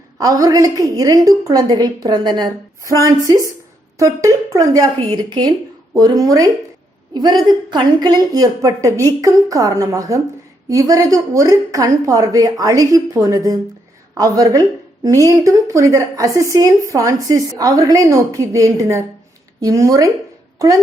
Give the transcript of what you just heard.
அவர்களுக்கு 2 குழந்தைகள் பிறந்தனர். பிரான்சிஸ் தொட்டில் குழந்தையாக இருக்கையில் ஒரு முறை இவரது கண்களில் ஏற்பட்ட வீக்கம் காரணமாக இவரது ஒரு கண் பார்வை அழுகி போனது. அவர்கள் மீண்டும் புனிதர் அசிசியன் பிரான்சிஸ் அவர்களை நோக்கி வேண்டினர். இம்முறை